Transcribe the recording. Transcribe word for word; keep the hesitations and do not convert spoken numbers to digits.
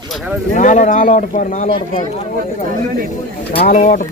నాలుగు నాలుగు ఒకటి పారు, నాలుగు ఒకటి పారు, నాలుగు ఒకటి.